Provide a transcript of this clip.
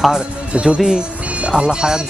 আর যদি আল্লাহ হায়াত